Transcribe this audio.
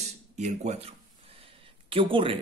y el 4. ¿Qué ocurre?